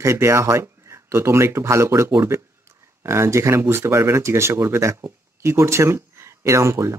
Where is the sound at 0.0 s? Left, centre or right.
Right.